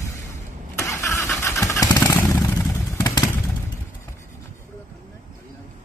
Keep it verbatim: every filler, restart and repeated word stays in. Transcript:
これが足りない？足りない。